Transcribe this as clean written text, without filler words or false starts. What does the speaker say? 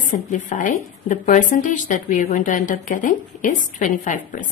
Simplify, the percentage that we are going to end up getting is 25%.